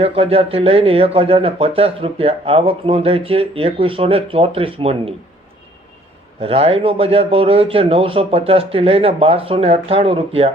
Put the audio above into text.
1000થી લઈને 1050 રૂપિયા. આવક નોંધાઈ છે 2134 મણની. રાઈનો બજાર ભાવ રહ્યો છે 950થી લઈને 1298 રૂપિયા.